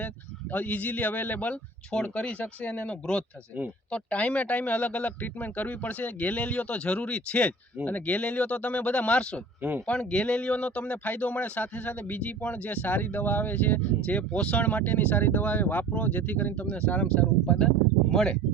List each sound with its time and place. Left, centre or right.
0.5 s speech: left
1.9 s speech: left
18.1 s speech: centre